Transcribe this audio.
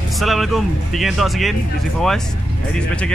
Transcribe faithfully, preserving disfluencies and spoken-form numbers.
Assalamualaikum. Tiga Talks again. This is Fawaz. Hari ini special.